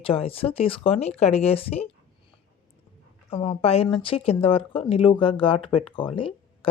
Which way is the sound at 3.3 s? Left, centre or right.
Centre.